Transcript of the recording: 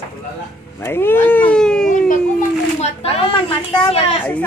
Ay. Bago man kong mata. Bago man mata, wala siya. Ay.